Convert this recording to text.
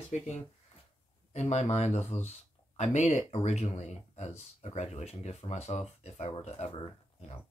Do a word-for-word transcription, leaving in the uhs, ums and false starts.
Speaking, in my mind, this was, I made it originally as a graduation gift for myself if I were to ever, you know,